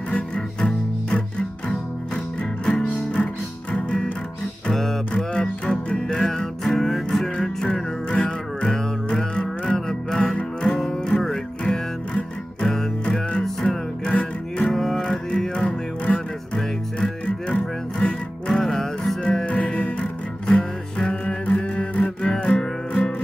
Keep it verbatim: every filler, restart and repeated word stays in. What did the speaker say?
Up, up, up and down, turn, turn, turn around, round, round, round about and over again. Gun, gun, son of a gun, you are the only one that makes any difference what I say. Sun shines in the bedroom.